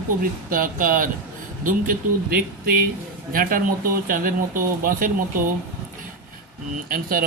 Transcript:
উপবৃত্তাকার। ধূমকেতু দেখতে ঝাঁটার মতো, চাঁদের মতো, বাঁশের মতো। অ্যান্সার।